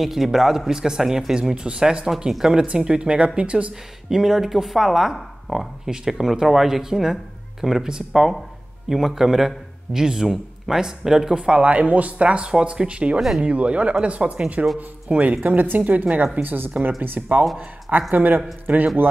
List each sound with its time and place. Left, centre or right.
0.0 s speech: centre; by 3.7 s right
4.1 s a woman's voice: centre; by 16.3 s right
16.4 s a woman's voice: right